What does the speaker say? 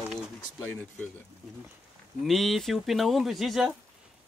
I will explain it further. Ny fiompiana omby izy a.